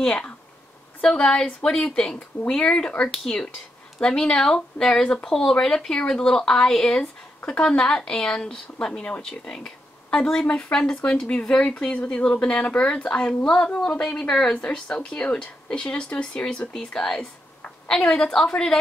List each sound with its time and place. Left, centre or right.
1.0 s speech: centre
9.0 s a woman's voice: left